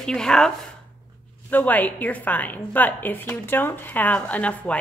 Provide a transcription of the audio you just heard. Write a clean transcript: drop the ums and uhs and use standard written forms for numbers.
If you have the white, you're fine. But if you don't have enough white,